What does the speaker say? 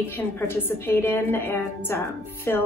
Can participate in and fill.